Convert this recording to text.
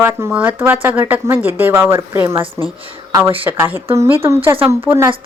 सर्वात महत्त्वाचा घटक म्हणजे देवावर प्रेम असणे आवश्यक आहे. तुम्ही तुमच्या संपूर्ण.